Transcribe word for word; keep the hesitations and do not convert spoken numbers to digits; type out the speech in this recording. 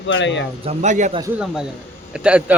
જમવા ગયા હતા. શું જમવા ગયા? ત- ત-